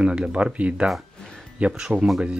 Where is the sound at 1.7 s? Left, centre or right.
Centre.